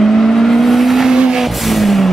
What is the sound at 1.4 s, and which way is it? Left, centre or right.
Vehicle, centre.